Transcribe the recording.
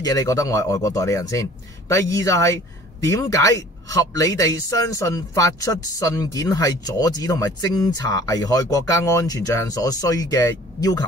嘢？你覺得我係外國代理人先？第二就係點解合理地相信發出信件係阻止同埋偵查危害國家安全罪行所需嘅要求？